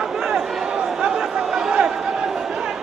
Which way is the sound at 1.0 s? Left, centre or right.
Centre.